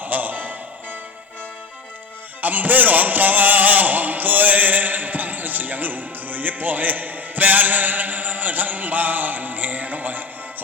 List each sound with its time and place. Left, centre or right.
0.0 s music: right
2.4 s music: right